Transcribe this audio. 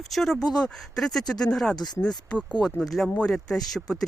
Вчора було 31 градус, не спекотно для моря те, що потрібно.